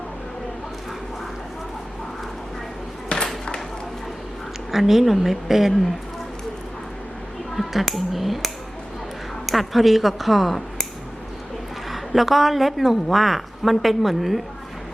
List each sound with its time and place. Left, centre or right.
3.1 s a sound: left
4.7 s a woman's voice: centre
7.5 s a woman's voice: centre
9.5 s a woman's voice: centre
11.9 s a woman's voice: centre